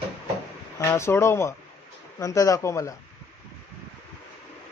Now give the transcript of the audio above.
हां, सोडव मग, नंतर दाखव मला.